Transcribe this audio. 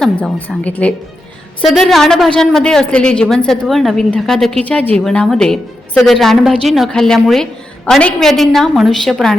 समजावून सांगितले. सदर रानभाज्यांमध्ये असलेले जीवनसत्व नवीन धकाधकीच्या जीवनामध्ये सदर रानभाजी न खाल्ल्यामुळे अनेक व्याधींना मनुष्य प्राणी.